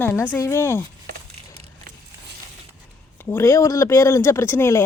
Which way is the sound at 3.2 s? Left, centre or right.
Left.